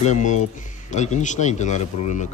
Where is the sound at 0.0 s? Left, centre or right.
Left.